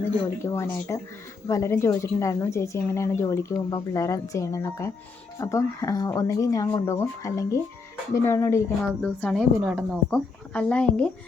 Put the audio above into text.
ജോലിക്ക് പോകാനായിട്ട്. പലരും ചോദിച്ചിട്ടുണ്ടായിരുന്നു, ചേച്ചി എങ്ങനെയാണ് ജോലിക്ക് പോകുമ്പോൾ പിള്ളേരെ ചെയ്യണമെന്നൊക്കെ. അപ്പം ഒന്നുകിൽ ഞാൻ കൊണ്ടുപോകും, അല്ലെങ്കിൽ ബിനോടിനോട് ഇരിക്കുന്ന ദിവസമാണെങ്കിൽ ബിനോടൻ നോക്കും, അല്ല എങ്കിൽ.